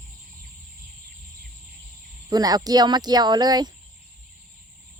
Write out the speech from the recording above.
พุ่นน่ะเอาเกลียวมาเกลียวเอาเลย